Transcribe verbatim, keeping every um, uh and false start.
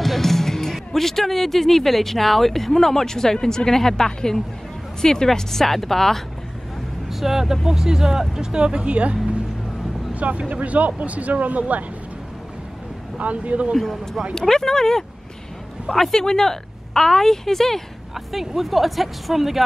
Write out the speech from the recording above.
We're just done in the Disney Village now. It, well, not much was open, so we're gonna head back and see if the rest are sat at the bar. So the buses are just over here. So I think the resort buses are on the left and the other ones are on the right. We have no idea. I think we're not... I, is it? I think we've got a text from the guy.